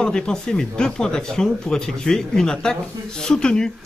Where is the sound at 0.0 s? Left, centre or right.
Centre.